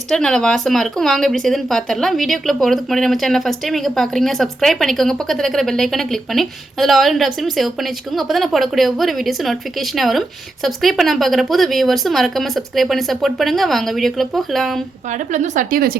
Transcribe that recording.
நல்லா வாசமாக இருக்கும். வாங்க எப்படி செய்யுதுன்னு பார்த்துடலாம். வீடியோக்குள்ளே போகிறதுக்கு முன்னாடி நம்ம channel first time நீங்கள் பார்க்குறீங்கன்னா சப்ஸ்கிரைப் பண்ணிக்கோங்க. பக்கத்தில் இருக்கிற பெல் ஐக்கனை கிளிக் பண்ணி அதில் ஆல் ஆப்ஷனும் சேவ் பண்ணி வச்சுக்கோங்க. அப்போ தான் நான் போடக்கூடிய ஒவ்வொரு வீடியோஸும் நோட்டிஃபிகேஷனாக வரும். சப்ஸ்கிரைப் பண்ணாமல் பார்க்குற போது வியூவர்ஸும் மறக்காமல் சப்ஸ்கிரைப் பண்ணி சப்போர்ட் பண்ணுங்கள். வாங்க வீடியோக்குள்ளே போகலாம். இப்போ அடுப்புல இருந்து சட்டி வச்சு.